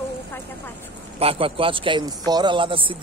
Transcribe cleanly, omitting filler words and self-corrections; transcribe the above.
O parque aquático. Parque aquático é fora lá da cidade.